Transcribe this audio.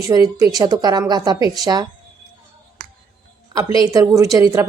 ज्ञानेश्वरीपेक्षा, तुकाराम गाथापेक्षा, आपल्या इतर गुरुचरित्रा.